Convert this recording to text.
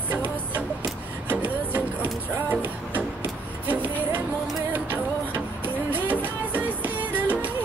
Losing control. Vivere il momento. In these eyes I see the light.